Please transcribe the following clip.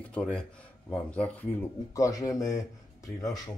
Ktoré vám za chvíľu ukážeme pri našom.